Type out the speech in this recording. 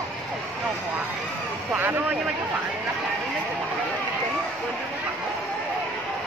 Nó khóa. Khóa rồi nhưng mà chứ khóa lắp khóa đi nó khóa. Quên chứ không khóa.